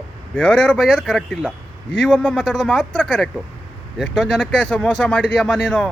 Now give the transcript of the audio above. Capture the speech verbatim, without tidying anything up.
ಬೇರೆಯವ್ರು ಬೈಯೋದು ಕರೆಕ್ಟ್ ಇಲ್ಲ. ಈ ಒಮ್ಮ ಮಾತಾಡೋದು ಮಾತ್ರ ಕರೆಕ್ಟು. ಎಷ್ಟೊಂದು ಜನಕ್ಕೆ ಸ ಮೋಸ ಮಾಡಿದೀಯಮ್ಮ ನೀನು.